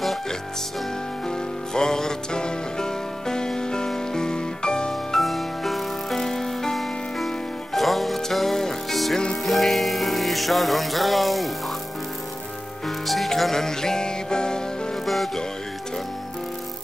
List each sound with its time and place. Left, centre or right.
1.2 s music: left
5.1 s music: centre
12.8 s music: centre
13.4 s music: centre